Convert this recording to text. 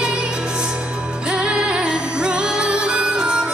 That